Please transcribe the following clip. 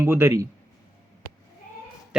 लिंबुदरी.